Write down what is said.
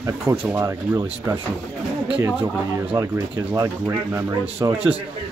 I've coached a lot of really special kids over the years, a lot of great kids, a lot of great memories. So it's just